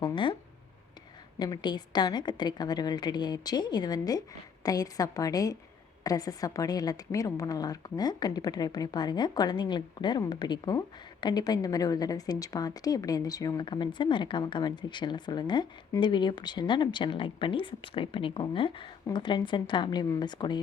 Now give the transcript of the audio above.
நம்ம டேஸ்ட்டான கத்திரிக்காய் வறுவல் ரெடி ஆயிடுச்சு. இது வந்து தயிர் சாப்பாடு, ரச சாப்பாடு எல்லாத்துக்குமே ரொம்ப நல்லாயிருக்குங்க. கண்டிப்பாக ட்ரை பண்ணி பாருங்கள். குழந்தைங்களுக்கு கூட ரொம்ப பிடிக்கும். கண்டிப்பாக இந்த மாதிரி ஒரு தடவை செஞ்சு பார்த்துட்டு எப்படி இருந்துச்சுன்னு உங்கள் கமெண்ட்ஸை மறக்காமல் கமெண்ட் செக்ஷனில் சொல்லுங்கள். இந்த வீடியோ பிடிச்சிருந்தா நம்ம சேனல் லைக் பண்ணி சப்ஸ்கிரைப் பண்ணிக்கோங்க. உங்கள் friends and family members கூட.